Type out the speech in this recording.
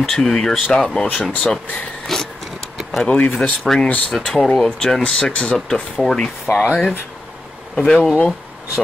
To your stop motion. So I believe this brings the total of Gen 6s up to 45 available. So.